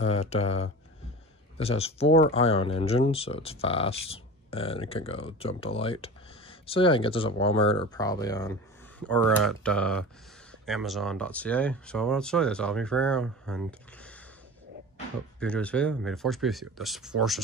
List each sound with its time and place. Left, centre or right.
0.0 s speech: centre
15.4 s speech: centre